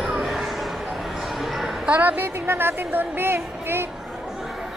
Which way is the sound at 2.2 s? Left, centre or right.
Right.